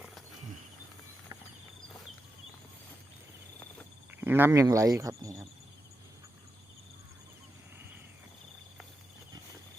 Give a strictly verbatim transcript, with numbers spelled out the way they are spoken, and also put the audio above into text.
น้ำยังไหลอยู่ครับนี่ครับ